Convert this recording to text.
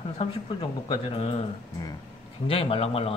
한 30분 정도까지는 굉장히 말랑말랑.